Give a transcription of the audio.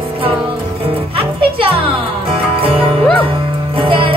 Called Happy John. Woo! He said,